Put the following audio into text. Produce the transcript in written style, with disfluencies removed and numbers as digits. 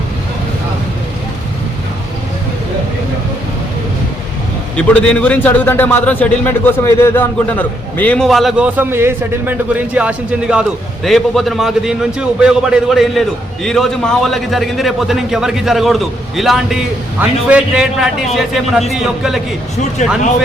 ఇప్పుడు దీని గురించి అడుగుతుంటే మాత్రం సెటిల్మెంట్ కోసం ఏదేదో అనుకుంటున్నారు. మేము వాళ్ళ కోసం ఏ సెటిల్మెంట్ గురించి ఆశించింది కాదు. రేపు పొద్దున మాకు దీని నుంచి ఉపయోగపడేది కూడా ఏం లేదు. ఈ రోజు మా వాళ్ళకి జరిగింది, రేపు పొద్దున ఇంకెవరికి జరగకూడదు. ఇలాంటి unfair trade practice చేసే ప్రతి ఒక్కరికి అన్ఫేర్.